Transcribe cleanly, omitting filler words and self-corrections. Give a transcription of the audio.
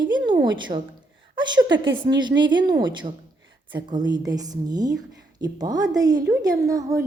Віночок. А що таке сніжний віночок? Це коли йде сніг і падає людям на голівку.